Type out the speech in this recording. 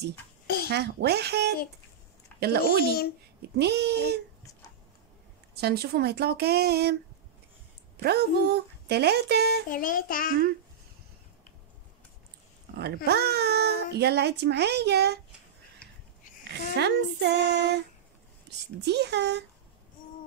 ها، واحد، يلا قولي. اتنين، عشان نشوفهم هيطلعوا كام. برافو. تلاتة. 3. أربعة، يلا عدي معايا. خمسة، شديها.